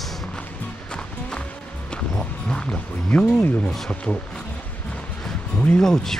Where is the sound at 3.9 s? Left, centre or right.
Left.